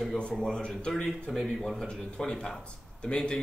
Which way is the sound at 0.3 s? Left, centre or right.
Centre.